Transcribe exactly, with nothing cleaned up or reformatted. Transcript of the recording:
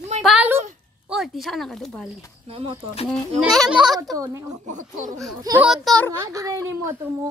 Palu. Oh, di sana kata Palu. Naik motor. Naik, naik motor, naik motor. Motor. Aja ini motor.